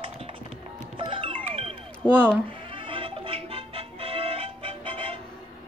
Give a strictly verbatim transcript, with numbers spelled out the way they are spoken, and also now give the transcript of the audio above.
Whoa.